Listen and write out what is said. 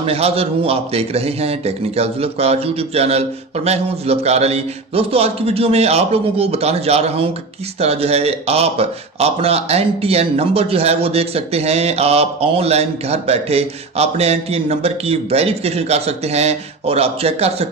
मैं हाजिर हूं। आप देख रहे हैं technical Zulfikar YouTube channel और मैं हूं जुल्फ़िकार अली। दोस्तों, आज की वीडियो में आप लोगों को बताने जा रहा हूं कि किस तरह जो है आप अपना NTN number जो है वो देख सकते हैं। आप ऑनलाइन घर बैठे अपने NTN number की वेरिफिकेशन कर सकते हैं और आप चेक कर सकते।